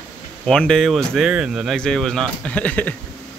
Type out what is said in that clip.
One day it was there and the next day it was not.